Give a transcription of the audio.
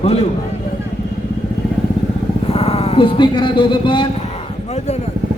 बोलू, कुस्ती करा दोघं पण.